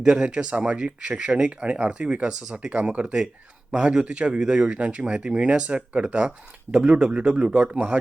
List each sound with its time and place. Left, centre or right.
0.0 s speech: right